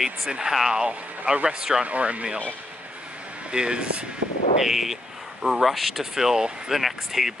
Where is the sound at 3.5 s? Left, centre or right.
Right.